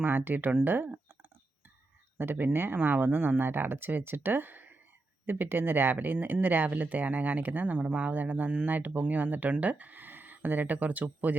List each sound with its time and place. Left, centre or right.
0.0 s speech: right
2.1 s speech: right